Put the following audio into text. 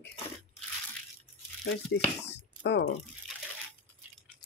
Where's this? Oh.